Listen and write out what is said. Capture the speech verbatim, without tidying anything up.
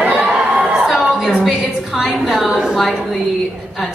So it's it's kind of like the uh,